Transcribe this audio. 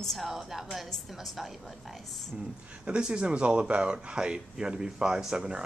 So that was the most valuable advice. Now this season was all about height. You had to be 5'7" or